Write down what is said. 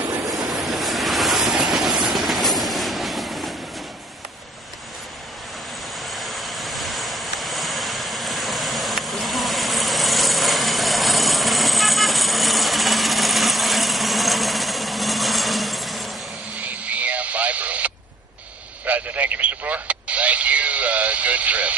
TPM by Brewer. Right, thank you, Mr. Brewer. Thank you. Good trip.